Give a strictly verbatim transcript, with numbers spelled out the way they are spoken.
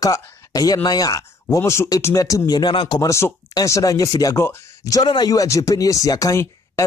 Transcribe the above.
Ka ɛyɛ nan a wɔn nso etumi ate mmienu anan nkɔmɔ no so ɛnhyɛ da nyɛ fidi agorɔ. Jordan Ayew agye panyin esi akan.